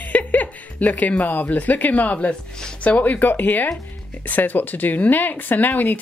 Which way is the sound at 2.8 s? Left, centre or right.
Left.